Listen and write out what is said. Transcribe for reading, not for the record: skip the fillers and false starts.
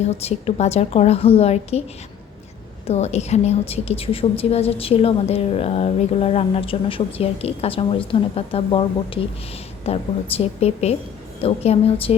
হচ্ছে একটু বাজার করা হলো আর কি। তো এখানে হচ্ছে কিছু সবজি বাজার ছিল আমাদের রেগুলার রান্নার জন্য সবজি আর কি, কাঁচামরিচ, ধনেপাতা, বরবটি, তারপর হচ্ছে পেঁপে। তো ওকে আমি হচ্ছে